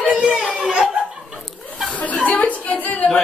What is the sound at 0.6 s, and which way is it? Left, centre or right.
Laughter, right.